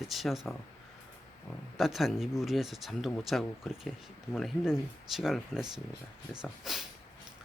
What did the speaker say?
치여서 따뜻한 이불 위에서 잠도 못 자고 그렇게 너무나 힘든 시간을 보냈습니다. 그래서.